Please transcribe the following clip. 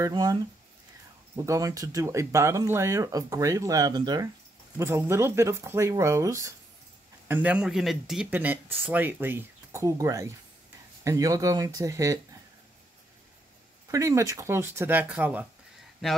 Third one, we're going to do a bottom layer of gray lavender with a little bit of clay rose, and then we're going to deepen it slightly, cool gray. And you're going to hit pretty much close to that color. Now,